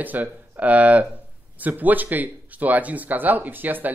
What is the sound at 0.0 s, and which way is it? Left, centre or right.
Speech, right.